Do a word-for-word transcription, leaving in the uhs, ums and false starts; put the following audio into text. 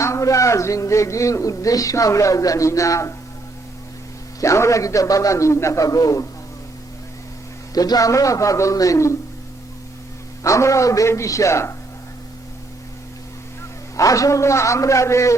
আমরা জিন্দেগির উদ্দেশ্য আমরা জানি না, আমরা কিতা বালানি না পাগল? তো আমরা পাগল নাইনি, আমরাও বেদিশা। আসলে আমরা রে।